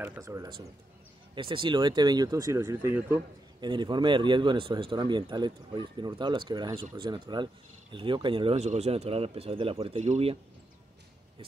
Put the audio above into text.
Sobre el asunto. Este es Siloé TV en YouTube, Siloé en YouTube. En el informe de riesgo de nuestro gestor ambiental, Héctor Jorge Espino Hurtado, las quebradas en su cauce natural, el río Cañaveralejo en su cauce natural a pesar de la fuerte lluvia.